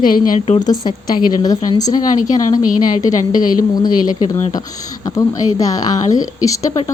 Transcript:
കയ്യിൽ ഞാൻ ഇട്ട് കൊടുത്ത് സെറ്റാക്കിയിട്ടുണ്ട്. ഫ്രണ്ട്സിനെ കാണിക്കാനാണ് മെയിനായിട്ട് 2 കയ്യിലും 3 കയ്യിലൊക്കെ ഇടുന്നത് കേട്ടോ. അപ്പം ഇത് ആൾ ഇഷ്ടപ്പെട്ടോ.